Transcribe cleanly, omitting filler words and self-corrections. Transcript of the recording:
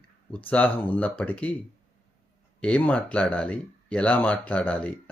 ఉత్సాహం ఉన్నప్పటికీ ఏం మాట్లాడాలి, ఎలా మాట్లాడాలి?